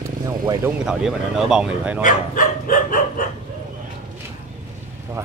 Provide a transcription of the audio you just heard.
Nếu mà quay đúng cái thời điểm mà nó nở bông thì phải nói là.